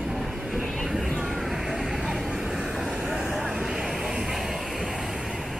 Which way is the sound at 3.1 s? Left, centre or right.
Centre.